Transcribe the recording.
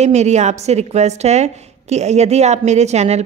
मेरी आपसे रिक्वेस्ट है कि यदि आप मेरे चैनल।